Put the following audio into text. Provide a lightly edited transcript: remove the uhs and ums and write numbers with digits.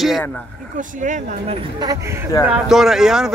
21. 21, ναι. Τώρα, εάν